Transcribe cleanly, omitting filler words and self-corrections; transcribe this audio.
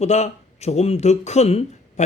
보다 조금 더 큰.